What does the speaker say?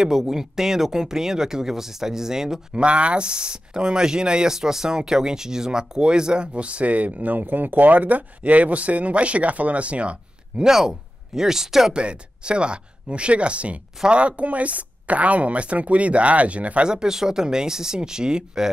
Eu entendo, eu compreendo aquilo que você está dizendo, mas... Então imagina aí a situação que alguém te diz uma coisa, você não concorda, e aí você não vai chegar falando assim, ó, "No, you're stupid", sei lá, não chega assim. Fala com mais calma, mais tranquilidade, né? Faz a pessoa também se sentir